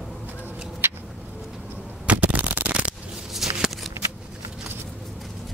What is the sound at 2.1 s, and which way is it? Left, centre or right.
Shuffling cards, right.